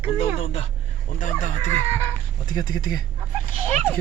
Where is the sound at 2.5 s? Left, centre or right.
Centre.